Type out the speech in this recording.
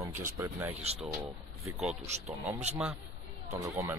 Οικονομικές πρέπει να έχεις το δικό τους το νόμισμα, το λεγόμενο.